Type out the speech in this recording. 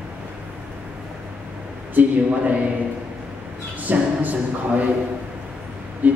只要我哋相信佢。